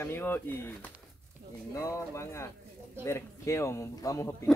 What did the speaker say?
Amigo, y no van a ver qué vamos a opinar.